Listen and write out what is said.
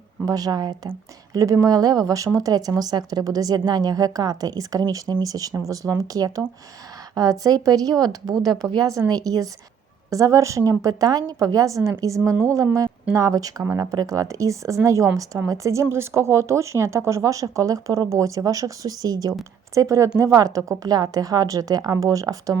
Бажаєте. Любі мої леви, в вашому третьому секторі буде з'єднання Гекати із кармічним місячним вузлом Кету. Цей період буде пов'язаний із завершенням питань, пов'язаним із минулими навичками, наприклад, із знайомствами. Це дім близького оточення, також ваших колег по роботі, ваших сусідів. В цей період не варто купляти гаджети або ж автомобілі.